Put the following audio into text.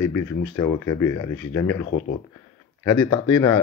في مستوى كبير يعني في جميع الخطوط. هذه تعطينا.